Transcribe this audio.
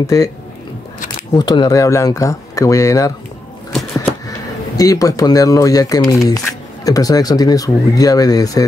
Justo en la raya blanca que voy a llenar. Y pues ponerlo, ya que mi impresora Epson tiene su llave de